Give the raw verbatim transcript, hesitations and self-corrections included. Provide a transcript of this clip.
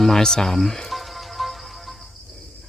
ไม้สาม